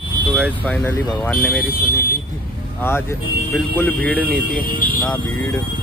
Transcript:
तो guys finally भगवान ने मेरी सुनी ली। आज बिल्कुल भीड़ नहीं थी, ना भीड़।